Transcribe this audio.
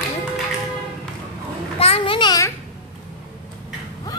Con nữa nè.